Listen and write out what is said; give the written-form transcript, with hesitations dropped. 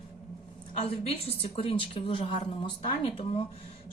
Але в більшості корінчики в дуже гарному стані, тому.